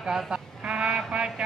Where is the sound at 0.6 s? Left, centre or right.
Right.